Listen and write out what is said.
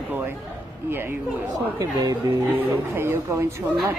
Boy. Yeah, you will. It's okay, baby. It's okay, you're going to a much